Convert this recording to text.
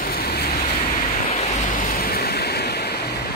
(no speech)